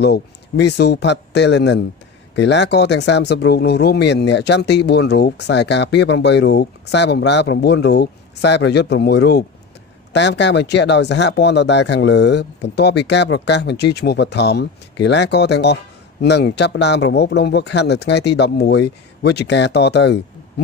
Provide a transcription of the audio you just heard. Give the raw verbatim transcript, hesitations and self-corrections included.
លោក Misu Patelainen។ កីឡាករទាំងសាមសិបរូបនោះរួមមានអ្នកចាំទីបួនរូប ខ្សែការពារប្រាំបីរូប ខ្សែបម្រើប្រាំបួនរូប ខ្សែប្រយុទ្ធប្រាំមួយរូប។ តាមការបញ្ជាក់ដោយសហព័ន្ធដដែលខាងលើ បន្ទាប់ពីការប្រកាសបញ្ជីឈ្មោះបឋម កីឡាករទាំងអស់នឹងចាប់ផ្ដើមប្រមូលផ្ដុំហ្វឹកហាត់នៅថ្ងៃទីដប់មួយវិច្ឆិកាតទៅ។